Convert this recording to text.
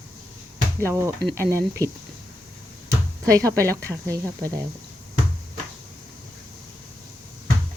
เราอันนั้นผิด เคยเข้าไปแล้วค่ะ เคยเข้าไปแล้ว